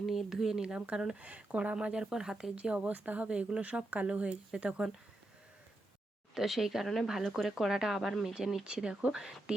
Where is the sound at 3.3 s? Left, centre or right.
Right.